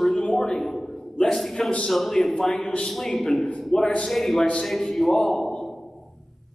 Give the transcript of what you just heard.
In the morning, lest he come suddenly and find you asleep. And what I say to you, I say to you all.